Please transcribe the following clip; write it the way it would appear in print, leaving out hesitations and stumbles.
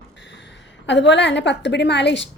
അതുപോലെ തന്നെ 10 പിടി മാല.